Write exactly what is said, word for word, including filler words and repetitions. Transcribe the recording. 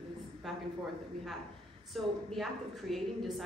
This back and forth that we had. So the act of creating decided.